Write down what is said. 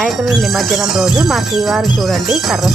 వినాయకుడి నిమజ్జనం రోజు మా శ్రీవారు చూడండి కర్ర.